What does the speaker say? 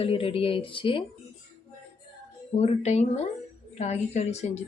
களி ரெடி ஆயிடுச்சு. ஒரு டைமு ராகி களி செஞ்சு.